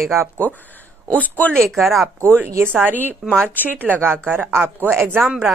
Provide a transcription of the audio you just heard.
आपको उसको लेकर आपको ये सारी मार्कशीट लगाकर आपको एग्जाम।